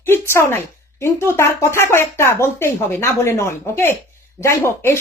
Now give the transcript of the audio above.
ইচ্ছাও নাই, কিন্তু তার কথা কয়েকটা বলতেই হবে, না বলে নয়। ওকে, যাই হোক, এই।